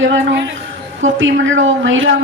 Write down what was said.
આગેવાનો, ગોપી મંડળો, મહિલા.